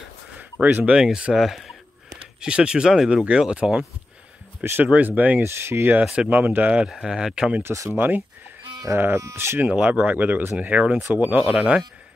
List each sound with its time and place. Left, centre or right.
0.4 s a sound: right
0.9 s speech: centre
2.4 s speech: centre
4.8 s speech: right
5.4 s speech: right
6.2 s speech: right
6.9 s speech: centre
7.9 s speech: right
8.9 s speech: right
9.8 s speech: right